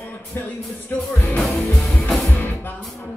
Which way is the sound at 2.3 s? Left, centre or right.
Left.